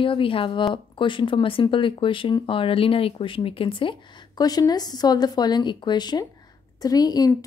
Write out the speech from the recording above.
Here we have a question from a simple equation or a linear equation, we can say. Question is, solve the following equation. 3 into